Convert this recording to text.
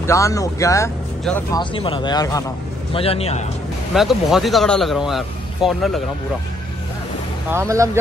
जान हो गया है, ज़्यादा खास नहीं बना था यार खाना, मज़ा नहीं आया। मैं तो बहुत ही तगड़ा लग रहा हूँ यार, फॉरनर लग रहा हूँ पूरा। हाँ मतलब।